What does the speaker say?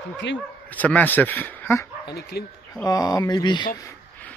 Can climb? It's a massive, huh? Can you climb? Maybe.